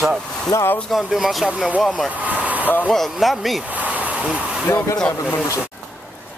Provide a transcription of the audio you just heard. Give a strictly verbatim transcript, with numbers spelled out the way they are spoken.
No, I was gonna do my shopping at Walmart. Uh, well, not me. You don't gotta have a membership.